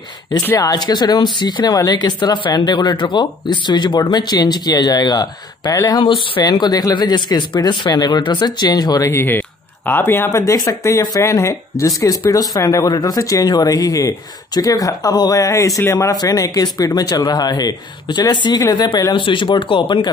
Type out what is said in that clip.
इसलिए आज के वीडियो में हम सीखने वाले हैं किस तरह फैन रेगुलेटर को इस स्विच बोर्ड में चेंज किया जाएगा। पहले हम उस फैन को देख लेते हैं जिसकी स्पीड इस फैन रेगुलेटर से चेंज हो रही है। आप यहाँ पे देख सकते हैं ये फैन है जिसकी स्पीड उस फैन रेगुलेटर से चेंज हो रही है। चूंकि खराब हो गया है इसलिए हमारा फैन एक ही स्पीड में चल रहा है। तो चलिए सीख लेते हैं। पहले हम स्विच बोर्ड को ओपन कर।